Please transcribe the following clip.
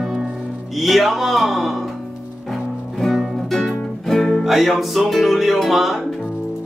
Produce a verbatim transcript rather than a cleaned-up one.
Yeah, man. I am Song Leo, man.